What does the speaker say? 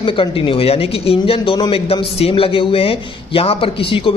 में कंटिन्यू है, यानी कि इंजन दोनों में एकदम सेम लगे हुए हैं। यहाँ पर किसी को।